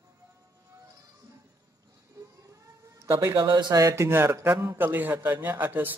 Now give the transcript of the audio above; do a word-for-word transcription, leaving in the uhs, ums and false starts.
Tapi kalau saya dengarkan kelihatannya ada.